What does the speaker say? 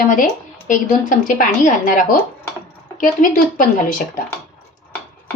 त्यामध्ये 1-2 चमचे पाणी घालणार आहोत किंवा तुम्ही दूध पण घालू शकता.